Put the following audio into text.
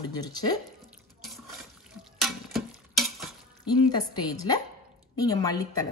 முடிஞ்சிருச்சு. இந்த ஸ்டேஜில் நீங்கள் மல்லித்தழை.